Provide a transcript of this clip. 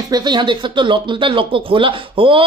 Space है, यहाँ देख सकते हो लॉक मिलता है, लॉक को खोला हो।